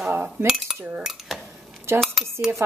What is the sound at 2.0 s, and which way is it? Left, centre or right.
Speech, centre.